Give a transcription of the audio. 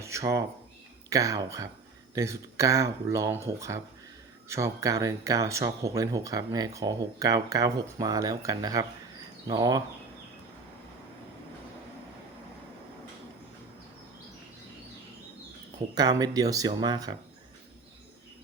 ชอบ 9 ครับเล่นสุด 9 ลอง 6 ครับ ชอบ 9 เล่น 9 ชอบ 6 เล่น 6 ครับไงขอ 6 9 9 6 มาแล้วกันนะครับ เนาะ69 เม็ดเดียวเสียวมากครับ